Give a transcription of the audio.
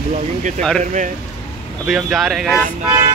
Blogging के चक्कर में अभी हम जा रहे हैं गाइस।